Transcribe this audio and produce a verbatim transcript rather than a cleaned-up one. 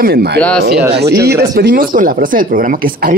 También, Mario. Gracias, muchas Y gracias. Despedimos con la frase del programa, que es